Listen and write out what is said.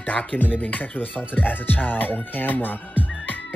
Documented being sexually assaulted as a child on camera.